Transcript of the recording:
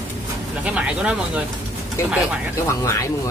Là cái mại của nó mọi người. Cái mại cái phần ngoại mọi người.